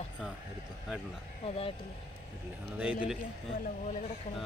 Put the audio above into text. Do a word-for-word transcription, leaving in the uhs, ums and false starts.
ആ, എടുത്തു. ആയിട്ടുണ്ടോ? അതായിട്ടില്ല. ഇട്ടില്ല. എന്നതേ ഇതിൽ പോലെ പോലെ കിടക്കണം.